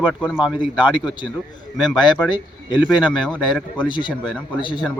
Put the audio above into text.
పట్టుకొని మా మీదకి దాడికి వచ్చిండ్రు. మేము భయపడి వెళ్ళిపోయినాం. మేము direct police station పోయినాం. Police station.